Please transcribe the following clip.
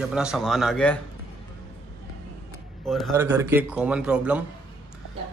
अपना सामान आ गया है और हर घर की एक कॉमन प्रॉब्लम।